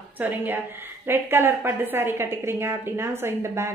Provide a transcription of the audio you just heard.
So நீங்கள் red colour பட்டு சாரீ கட்டிக்கிறீங்க அப்படின்னா ஸோ இந்த பேக்.